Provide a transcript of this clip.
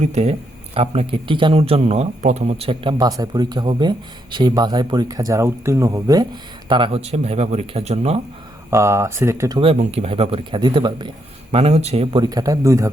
আপনাকে টিকানোর জন্য প্রথম হচ্ছে একটা বাছাই পরীক্ষা হবে। সেই বাছাই পরীক্ষা যারা উত্তীর্ণ হবে তারা হচ্ছে ভাইবা পরীক্ষার জন্য সিলেক্টেড হবে এবং কি ভাইবা পরীক্ষা দিতে পারবে। মানে হচ্ছে পরীক্ষাটা দুই ধাপে।